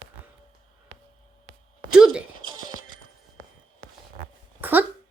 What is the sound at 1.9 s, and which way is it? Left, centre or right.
Speech, centre.